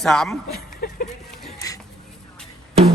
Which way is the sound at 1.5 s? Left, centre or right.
Centre.